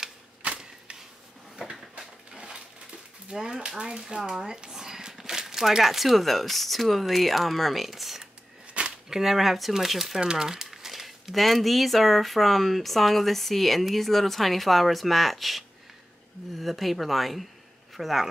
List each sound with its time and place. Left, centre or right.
2.3 s coin: centre
3.3 s speech: centre
8.8 s cap gun: right
9.1 s speech: centre